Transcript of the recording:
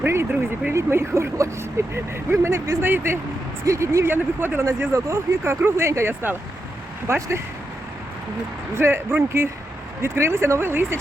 Привіт, друзі, привіт, мої хороші. Ви мене впізнаєте, скільки днів я не виходила на зв'язок. Ох, яка кругленька я стала. Бачите, вже бруньки відкрилися, нове листя.